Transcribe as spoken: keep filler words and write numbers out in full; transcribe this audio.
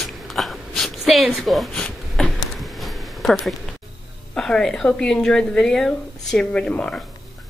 Stay in school. Perfect. Alright, hope you enjoyed the video. See everybody tomorrow.